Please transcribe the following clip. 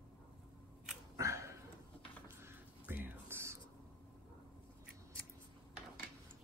Bands.